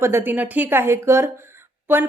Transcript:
पद्धतीनं ठीक आहे कर, पण.